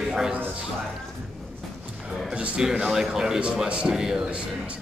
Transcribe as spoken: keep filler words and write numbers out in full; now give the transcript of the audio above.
Phrase this. There's a studio in L A called East West Studios, and